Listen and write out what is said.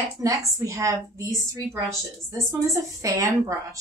Next, we have these three brushes. This one is a fan brush.